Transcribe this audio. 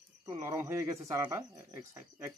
একটু নরম হয়ে গেছে চারাটা, এক সাইড এক।